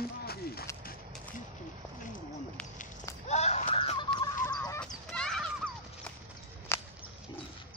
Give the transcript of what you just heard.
Fabi, Kiste Springbrunnen.